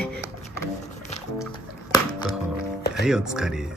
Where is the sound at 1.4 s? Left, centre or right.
Centre.